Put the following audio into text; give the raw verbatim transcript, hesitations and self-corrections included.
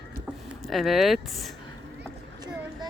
Evet.